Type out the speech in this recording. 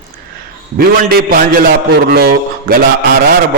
భివండి పాంజలాపూర్లో గల ఆర్ఆర్.